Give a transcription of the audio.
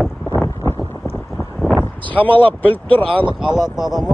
Shamalap bilip tur, anıq alatın adamlar.